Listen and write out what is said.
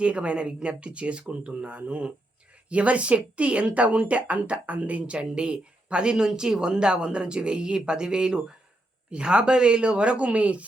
ప్రత్యేకమైన విజ్ఞప్తి చేసుకుంటున్నాను. ఎవరి శక్తి ఎంత ఉంటే అంత అందించండి. 10 నుంచి 100, 100 నుంచి 1000, 10,000, 50,000 వరకు మీ.